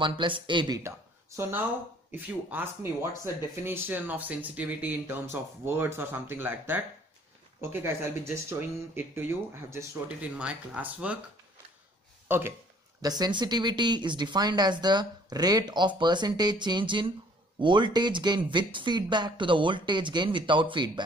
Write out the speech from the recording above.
1 plus A beta. So now if you ask me what's the definition of sensitivity in terms of words or something like that, okay guys, I'll be just showing it to you. I have just wrote it in my classwork. Okay, the sensitivity is defined as the rate of percentage change in voltage gain with feedback to the voltage gain without feedback.